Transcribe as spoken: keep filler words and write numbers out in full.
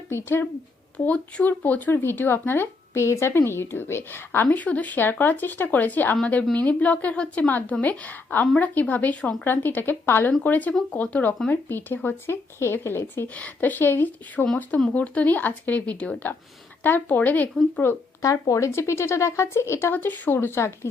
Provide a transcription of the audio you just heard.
পিঠের প্রচুর প্রচুর ভিডিও আপনারা পেয়ে যাবেন ইউটিউবে। আমি শুধু শেয়ার করার চেষ্টা করেছি আমাদের মিনি ব্লগের হচ্ছে মাধ্যমে আমরা কিভাবে সংক্রান্তিটাকে পালন করেছি এবং কত রকমের পিঠে হচ্ছে খেয়ে ফেলেছি। তো সেই সমস্ত মুহূর্ত নিয়ে আজকের এই ভিডিওটা। তারপরে দেখুন, তারপরে যে পিঠেটা দেখাচ্ছি এটা হচ্ছে সরু চাকলি।